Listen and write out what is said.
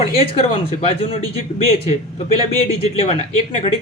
પણ એ જ કરવાનું છે. બાજુનો ડિજિટ બે છે તો પેલા બે ડિજિટ લેવાના, એકને ઘડીક.